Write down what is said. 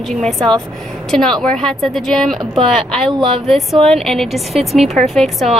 Myself to not wear hats at the gym, but I love this one and it just fits me perfect, so